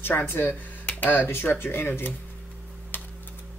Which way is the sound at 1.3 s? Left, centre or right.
Left.